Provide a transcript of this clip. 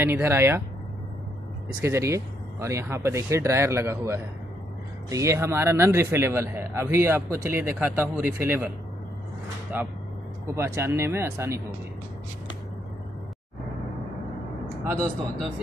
इधर आया इसके ज़रिए, और यहाँ पर देखिए ड्रायर लगा हुआ है। तो ये हमारा नॉन रिफिलेबल है। अभी आपको चलिए दिखाता हूँ रिफिलेबल, तो आपको पहचानने में आसानी होगी। हाँ दोस्तों, तो।